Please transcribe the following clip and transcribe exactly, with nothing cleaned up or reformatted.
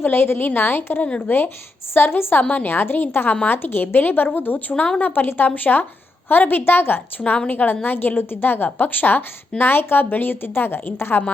ವಲಯದಲ್ಲಿ ನಾಯಕರ ನಡುವೆ ಸರ್ವೇ ಸಾಮಾನ್ಯ. ಆದರೆ ಇಂತಹ ಮಾತಿಗೆ ಬೆಲೆ ಬರುವುದು ಚುನಾವಣಾ ಫಲಿತಾಂಶ ಹೊರಬಿದ್ದಾಗ, ಚುನಾವಣೆಗಳನ್ನು ಗೆಲ್ಲುತ್ತಿದ್ದಾಗ, ಪಕ್ಷ ನಾಯಕ ಬೆಳೆಯುತ್ತಿದ್ದಾಗ ಇಂತಹ.